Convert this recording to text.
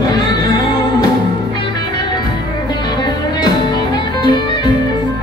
Let me down.